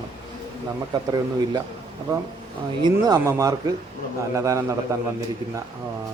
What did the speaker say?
നമുക്കത്രയൊന്നുമില്ല. അപ്പം ഇന്ന് അമ്മമാർക്ക് അന്നദാനം നടത്താൻ വന്നിരിക്കുന്ന.